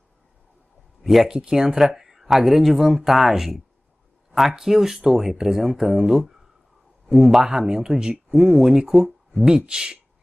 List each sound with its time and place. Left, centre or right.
1.0 s speech: centre